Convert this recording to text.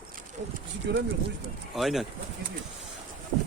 O bizi göremiyor o yüzden. Aynen. Bak gidiyor.